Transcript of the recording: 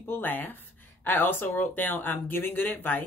Laugh. I also wrote down giving good advice.